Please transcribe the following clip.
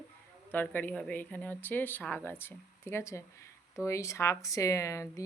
তরকারি হবে। এখানে হচ্ছে শাক আছে, ঠিক আছে? তো এই শাক সে দিয়ে।